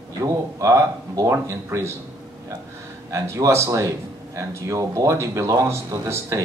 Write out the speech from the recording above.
You are born in prison, yeah? And you are slave, and your body belongs to the state.